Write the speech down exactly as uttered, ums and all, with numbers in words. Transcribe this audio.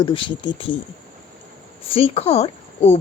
ত্রয়োদশী তিথি। শ্রীখড় ও।